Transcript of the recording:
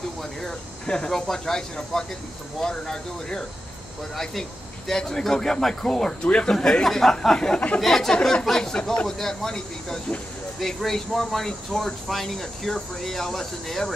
Do one here. Throw a bunch of ice in a bucket and some water, and I'll do it here. But I think that's Let me go get my cooler. Do we have to pay? That's a good place to go with that money because they've raised more money towards finding a cure for ALS than they ever